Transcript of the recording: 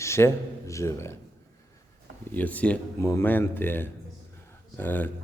Ще живе. І оці моменти.